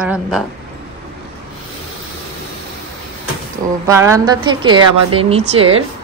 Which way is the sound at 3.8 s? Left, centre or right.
Centre.